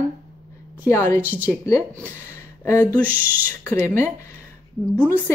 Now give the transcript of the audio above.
Tiare çiçekli duş kremi. Bunu